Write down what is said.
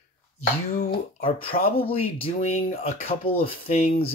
You are probably doing a couple of things.